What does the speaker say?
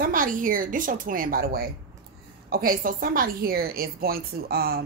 Somebody here, this your twin, by the way. Okay, so somebody here is going to